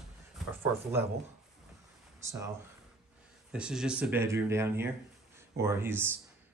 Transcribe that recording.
Or fourth level. So this is just a bedroom down here, or he's